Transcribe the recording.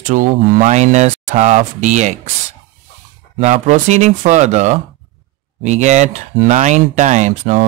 To minus half dx. Now proceeding further, we get 9 times. Now